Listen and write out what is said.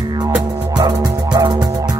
(no speech)